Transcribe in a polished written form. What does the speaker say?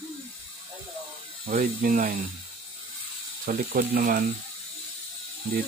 Redmi 9. Sa likod naman, dito.